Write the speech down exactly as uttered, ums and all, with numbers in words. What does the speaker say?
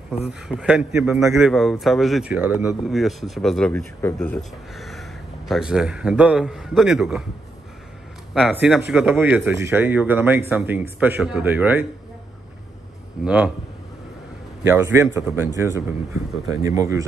Chętnie bym nagrywał całe życie, ale no jeszcze trzeba zrobić pewne rzeczy. Także do, do niedługo. A, Sina przygotowuje coś dzisiaj. You're gonna make something special today, right? No. Ja już wiem, co to będzie, żebym tutaj nie mówił, że